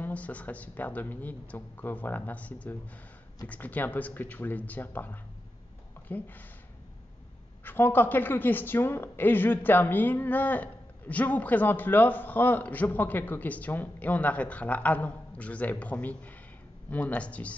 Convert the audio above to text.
Ce serait super, Dominique. Donc voilà, merci d'expliquer un peu ce que tu voulais dire par là. Ok. Je prends encore quelques questions et je termine. Je vous présente l'offre, je prends quelques questions et on arrêtera là. Ah non, je vous avais promis mon astuce.